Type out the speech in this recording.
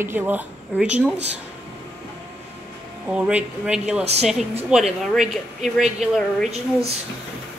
Regular originals or regular settings, whatever, irregular originals.